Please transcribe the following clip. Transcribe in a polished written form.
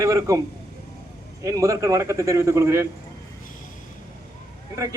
அனைவருக்கும் என் முதற்கண் வணக்கத்தை தெரிவித்துக் கொள்கிறேன். இன்றைக்கு.